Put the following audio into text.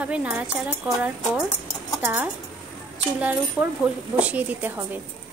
নাড়াচাড়া করার পর তা চুলার উপর বসিয়ে দিতে হবে।